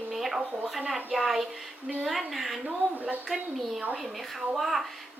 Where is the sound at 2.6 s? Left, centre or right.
Right.